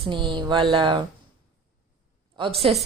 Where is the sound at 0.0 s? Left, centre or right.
Right.